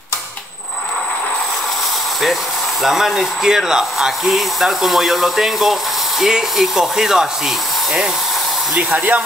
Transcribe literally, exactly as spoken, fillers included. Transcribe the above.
¿Ves? La mano izquierda aquí, tal como yo lo tengo, y, y cogido así, ¿eh? Lijaríamos.